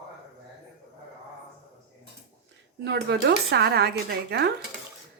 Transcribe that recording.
ನೋಡ್ಬೋದು, ಸಾರು ಆಗಿದೆ ಈಗ.